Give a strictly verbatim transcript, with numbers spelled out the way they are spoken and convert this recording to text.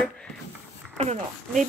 I don't know. Maybe.